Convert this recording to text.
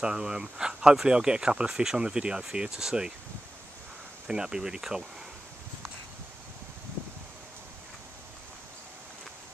So hopefully I'll get a couple of fish on the video for you to see. I think that'd be really cool.